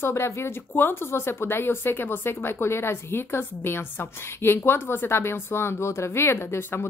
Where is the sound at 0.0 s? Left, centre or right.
Left.